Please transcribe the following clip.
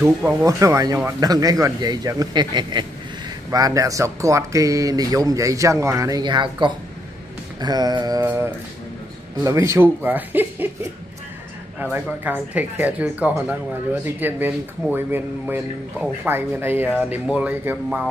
ជ្រូកបងប្អូនបាទខ្ញុំអត់ដឹងទេគាត់និយាយចឹងបាទអ្នកស្រុកគាត់គេនិយមនិយាយចឹងបាទនេះគេហៅកោះអឺល្វីជ្រូកបាទឥឡូវគាត់ខាង take care ជួយកោះហ្នឹងបាទយល់តិចទៀតមានក្មួយមានប្អូនថ្លៃមានអីនិមលអីគេមក។